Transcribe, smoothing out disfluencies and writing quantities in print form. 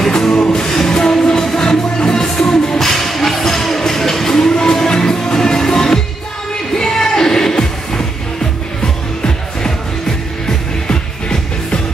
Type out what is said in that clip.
Todo da vueltas como un carrusel, locura recorre todita mi piel.